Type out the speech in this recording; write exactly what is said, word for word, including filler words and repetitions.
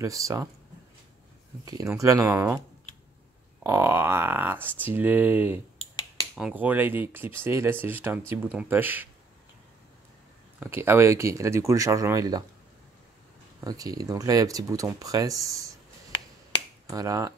Lève ça. Ok, donc là normalement. Oh, stylé. En gros, là il est clipsé. Là c'est juste un petit bouton push. Ok, ah ouais, ok. Là du coup le chargement il est là. Ok, donc là il y a un petit bouton presse. Voilà.